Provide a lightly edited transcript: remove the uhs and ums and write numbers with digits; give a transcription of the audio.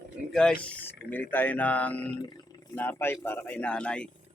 Yun guys, bumili tayo ng tinapay para kay nanay.